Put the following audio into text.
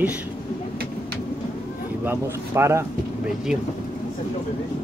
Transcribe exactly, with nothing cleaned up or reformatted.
Y vamos para Beijing.